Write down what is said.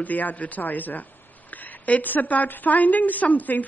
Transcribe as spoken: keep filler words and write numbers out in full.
The Advertiser. It's about finding something.